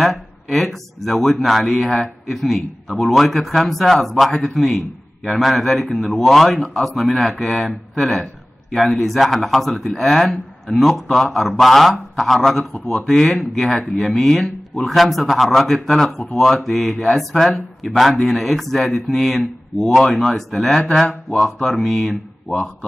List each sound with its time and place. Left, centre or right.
0.0 s a man's voice: centre
22.5 s a man's voice: centre